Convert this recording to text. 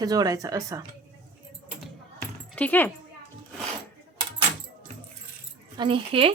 जोडायचा असा. ठीक आहे. आणि हे.